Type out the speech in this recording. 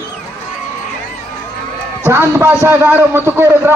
చాంద్ బాషా గారు ముత్తుకూరు.